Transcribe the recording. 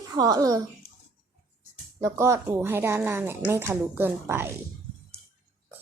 เพราะเลย แล้วก็ดูให้ด้านล่างเนี่ยไม่ทะลุเกินไป